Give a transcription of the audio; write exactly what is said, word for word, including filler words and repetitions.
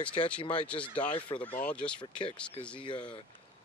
Next catch, he might just dive for the ball just for kicks, 'cause he, uh,